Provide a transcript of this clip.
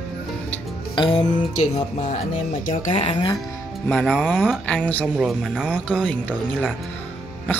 Trường hợp mà anh em mà cho cá ăn á, mà nó ăn xong rồi mà nó có hiện tượng như là nó.